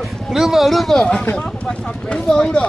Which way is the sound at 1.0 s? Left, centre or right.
Left.